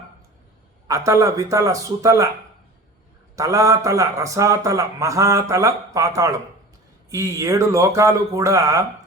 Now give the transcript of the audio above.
అతల వితల సుతల తలాతల రసాతల మహాతల పాతాళం, ఈ 7 లోకాలు కూడా.